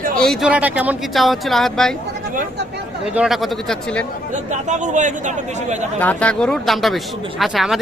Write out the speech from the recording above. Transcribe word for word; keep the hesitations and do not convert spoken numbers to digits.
এই জোড়াটা কেমন কি চাওয়া হচ্ছিল আহাদ ভাই? এই জোড়াটা কত কি চাচ্ছিলেন? দাতা গরু ভাই, একটু দামটা বেশি ভাই। দাতা গরুর দামটা বেশি। আচ্ছা, আমাদের।